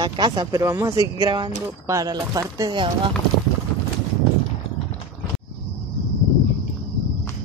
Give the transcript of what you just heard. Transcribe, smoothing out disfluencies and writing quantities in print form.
La casa, pero vamos a seguir grabando para la parte de abajo.